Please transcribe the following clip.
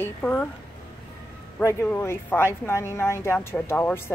Paper, regularly $5.99 down to $1.79.